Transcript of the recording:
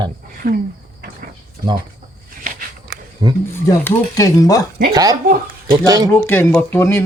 เนาะ อยากรู้เก่งบ่ ครับ ตัวเก่ง อยากรู้เก่งบ่ตัวนี้